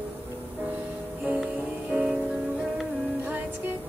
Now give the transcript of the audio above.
Even when the tides get